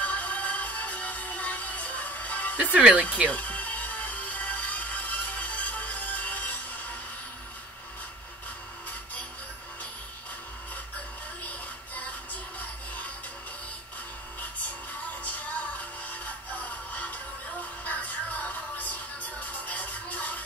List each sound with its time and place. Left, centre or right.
0.0 s music: left
2.5 s speech: right
3.3 s music: left
11.4 s music: left
15.2 s music: left